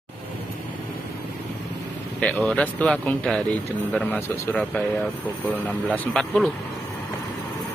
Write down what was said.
PO Restu Agung dari Jember masuk Surabaya pukul 16.40.